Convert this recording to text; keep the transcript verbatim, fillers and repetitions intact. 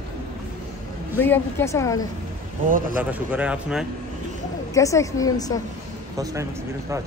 भैया आपको कैसा हाल है? बहुत अल्लाह का शुक्र है, आप सुनाएं। कैसा एक्सपीरियंस था? First time experience था।